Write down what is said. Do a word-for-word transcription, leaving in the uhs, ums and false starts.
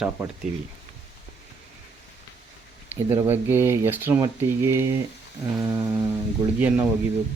ಇಷ್ಟಪಡ್ತೀವಿ. ಇದರ ಬಗ್ಗೆ ಎಷ್ಟರ ಮಟ್ಟಿಗೆ ಗುಳಿಗೆಯನ್ನು ಒಗಿಬೇಕು.